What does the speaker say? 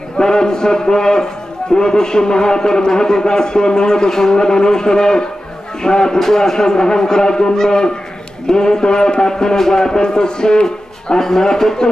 পরম শ্রদ্ধেয় প্রিয়দর্শী মহাতের মহতি আজকে মহত সংবাদ অনুষ্ঠানে সভাপতি আসন গ্রহণ করার জন্য বিনীত প্রার্থনা জ্ঞাপন করছি। আপনারা প্রত্যেক।